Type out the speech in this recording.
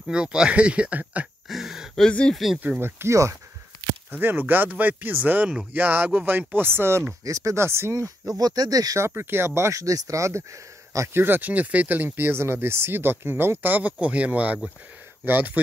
Meu pai. Mas enfim, turma, aqui, ó. Tá vendo? O gado vai pisando e a água vai empoçando. Esse pedacinho eu vou até deixar porque é abaixo da estrada. Aqui eu já tinha feito a limpeza na descida, ó, que não tava correndo água. O gado foi